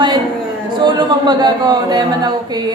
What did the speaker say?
Solo man baga ako, dai man ako ki